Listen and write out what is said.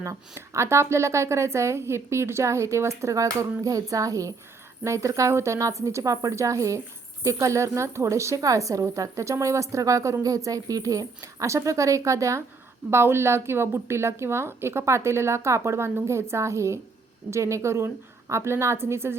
आता आपल्याला काय करायचं आहे, हे पीठ जे आहे ते वस्त्रगाळ करून घ्यायचं आहे. नाहीतर काय होतं, नाचणीचे पापड जे आहे ते कलरनं थोडेसे काळसर होतात, त्याच्यामुळे वस्त्रगाळ करून घ्यायचं आहे पीठ हे. अशा प्रकारे एखाद्या बाऊलला किंवा बुट्टीला किंवा एका पातेल्याला कापड बांधून घ्यायचं आहे, जेणेकरून आपलं नाचणीचं.